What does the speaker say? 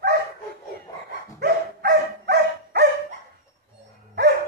(no speech)